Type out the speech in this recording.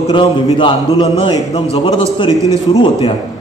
उपक्रम, विविध आंदोलनं एकदम जबरदस्त रीतीने सुरू होत्या.